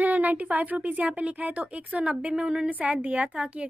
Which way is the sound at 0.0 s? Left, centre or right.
Right.